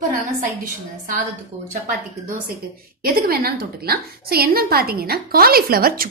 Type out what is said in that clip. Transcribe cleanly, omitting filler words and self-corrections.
சூப்பரான சைட் டிஷ்ங்க. சாதத்துக்கோ சப்பாத்திக்கு தோசைக்கு எதுக்கு வேணாலும் தொட்டுக்கலாம். ஸோ என்னன்னு பாத்தீங்கன்னா காலிஃபிளவர்.